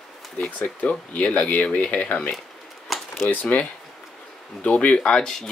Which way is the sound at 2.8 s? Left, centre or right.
Centre.